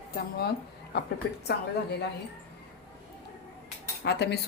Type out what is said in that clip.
त्यामुळं आपलं पीठ चांगलं झालेलं आहे. आता मी.